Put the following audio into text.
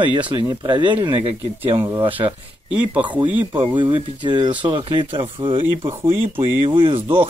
Если не проверенные какие-то темы ваши, ипа, хуипа, вы выпьете 40 литров ипы, хуипы, и вы сдохнете.